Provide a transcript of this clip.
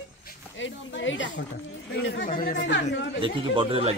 ଦେଖିକି ବଡିରେ ଲାଗି।